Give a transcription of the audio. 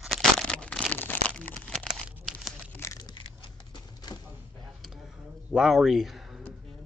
Lowry.